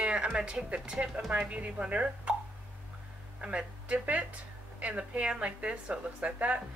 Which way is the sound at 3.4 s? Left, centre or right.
Right.